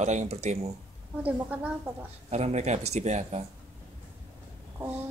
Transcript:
Orang yang berdemo. Oh, demo kenapa, Pak? Karena mereka habis di PHK. Oh.